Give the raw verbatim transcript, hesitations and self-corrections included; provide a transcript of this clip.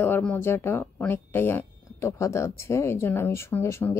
দেওয়ার মজাটা অনেকটাই তফাৎ আছে, এই জন্য আমি সঙ্গে সঙ্গে।